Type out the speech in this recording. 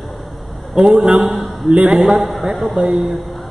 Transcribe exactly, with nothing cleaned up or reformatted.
Ô năm lê bốn. Bét Bobby.